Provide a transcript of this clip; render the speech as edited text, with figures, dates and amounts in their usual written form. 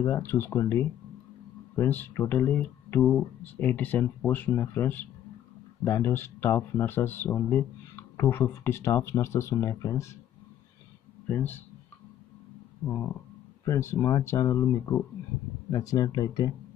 చూసుకోండి friends. Totally 287 post ఉన్నాయి friends. దాంట్లో staff nurses only 250 staff nurses ఉన్నాయి ఫ్రెండ్స్. ఫ్రెండ్స్, మా ఛానల్ మీకు నచ్చినట్లయితే.